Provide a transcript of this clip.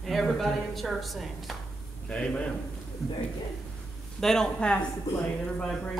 Everybody in church sings. Amen. Very good. They don't pass the plate. Everybody brings.